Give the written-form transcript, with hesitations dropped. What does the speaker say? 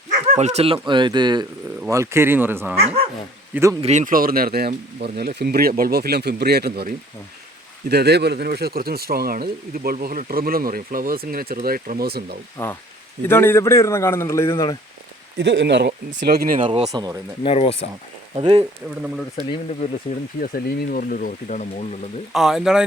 പൾച്ചെല്ലം, ഇത് വാൾക്കേരി എന്ന് പറയുന്ന സാധനമാണ്. ഇതും ഗ്രീൻ ഫ്ലവർ നേരത്തെ ഞാൻ പറഞ്ഞ പോലെ ഫിംബ്രിയ, ബൾബോഫിലം ഫിംബ്രിയാറ്റ് എന്ന് പറയും. ഇത് അതേപോലെ തന്നെ, പക്ഷേ കുറച്ചും സ്ട്രോങ് ആണ്. ഇത് ബൾബോഫിലം ട്രെമുലം എന്ന് പറയും. ഫ്ലവേഴ്സ് ഇങ്ങനെ ചെറുതായി ട്രമേഴ്സ് ഉണ്ടാവും. ഇതാണ് ഇതെവിടെ ഒരെണ്ണം കാണുന്നുണ്ടല്ലോ, ഇതെന്താണ്? ഇത് സിലോഗിനി നെർവോസ എന്ന് പറയുന്നത്. നെർവോസ. അത് ഇവിടെ നമ്മളൊരു സലീമിന്റെ പേരിൽ സ്വീഡൻഫിയ സലീമി എന്ന് പറഞ്ഞൊരു ഓർക്കിഡാണ് മുകളിലുള്ളത്. എന്താണ്?